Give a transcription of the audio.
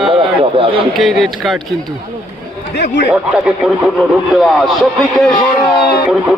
দুজনকেই red card কিন্তু। ঘরটাকে পরিপূর্ণ রূপ দেওয়া, শফিকের পরিপূর্ণ।